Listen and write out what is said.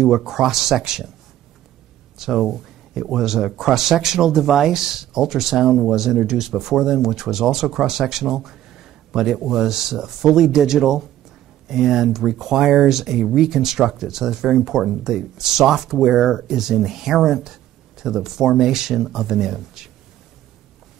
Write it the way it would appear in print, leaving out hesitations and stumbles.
A cross-section. So it was a cross-sectional device. Ultrasound was introduced before then, which was also cross-sectional, but it was fully digital and requires a reconstructed. So that's very important. The software is inherent to the formation of an image.